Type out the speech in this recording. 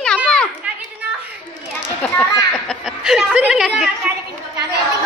Kamu? Kagetin orang. Kagetin orang. Seneng kaget. Kagetin.